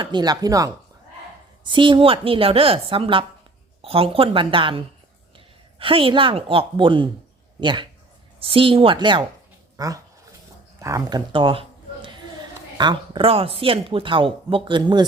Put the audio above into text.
นี่ล่ะพี่น้อง สี่งวดนี่แล้วเด้อ สำหรับของคนบันดาล ให้ล่างออกบน เนี่ย สี่งวดแล้ว เอา ตามกันต่อ เอา รอเซียนผู้เฒ่าบ่เกินมื้อ